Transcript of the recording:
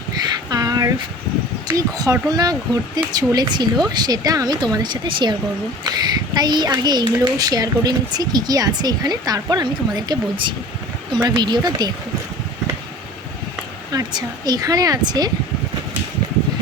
আর কি ঘটনা ঘটতে চলেছিল সেটা আমি তোমাদের সাথে শেয়ার করব। তাই আগে এইগুলো শেয়ার করে নিচ্ছি, কী কী আছে এখানে, তারপর আমি তোমাদেরকে বলছি, তোমরা ভিডিওটা দেখো। আচ্ছা, এখানে আছে।